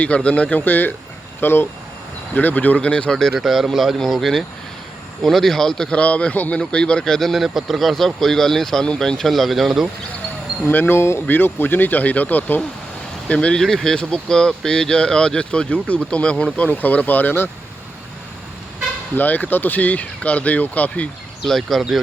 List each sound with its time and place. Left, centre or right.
0.0 s speech: centre
3.3 s speech: centre
6.0 s speech: left; by 9.9 s centre
10.7 s speech: left
11.3 s speech: left; by 13.6 s centre
13.6 s speech: centre; by 17.5 s left
19.1 s speech: left
21.4 s speech: centre